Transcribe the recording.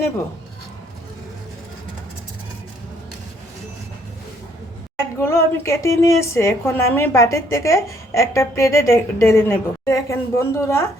নেব। গুলো আমি কেটে নিয়েছি। এখন আমি বাটির থেকে একটা প্লেটে ঢেলে নেব। দেখেন বন্ধুরা,